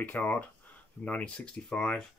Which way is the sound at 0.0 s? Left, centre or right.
Centre.